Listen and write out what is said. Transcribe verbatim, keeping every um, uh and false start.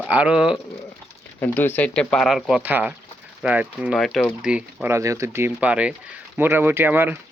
আরও দুই সাইডটা পারার কথা, প্রায় নয়টা অবধি ওরা যেহেতু ডিম পারে। মোটামুটি আমার।